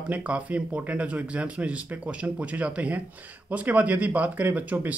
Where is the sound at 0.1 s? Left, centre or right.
Right.